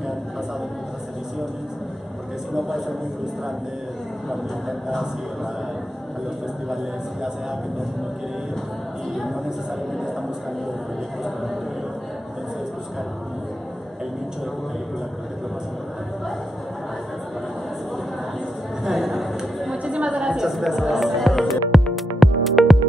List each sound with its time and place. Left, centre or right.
2.5 s speech: centre
4.3 s speech: centre
9.1 s speech: centre
18.9 s a sound: centre
19.8 s a sound: right
20.4 s music: centre